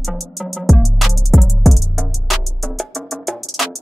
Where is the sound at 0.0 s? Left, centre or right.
Centre.